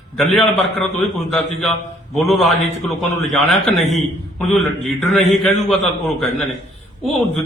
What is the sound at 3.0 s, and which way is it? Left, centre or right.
Speech, centre.